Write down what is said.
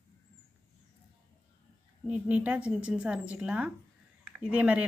நீட்டாக சின்ன சின்னசாக அரிஞ்சிக்கலாம். இதே மாதிரி.